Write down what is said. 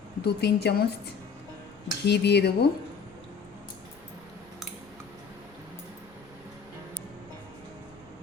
2-3 চামচ ঘি দিয়ে দেবো।